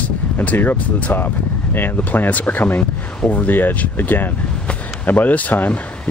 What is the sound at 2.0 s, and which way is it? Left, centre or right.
Speech, left.